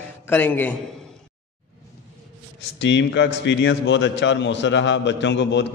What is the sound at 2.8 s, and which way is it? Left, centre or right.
A man's voice, left.